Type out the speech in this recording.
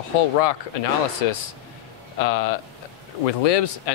Whole rock analysis with LIBS.